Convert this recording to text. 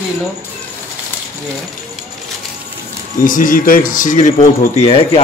लो। ECG तो एक चीज़ की रिपोर्ट होती है कि।